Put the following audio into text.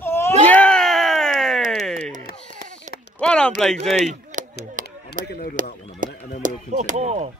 Yes! Well done, Blasey. I'll make a note of that one a minute, and then we'll continue.